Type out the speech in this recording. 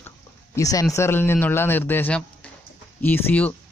ഈ സെൻസറിൽ നിന്നുള്ള നിർദ്ദേശം ECU.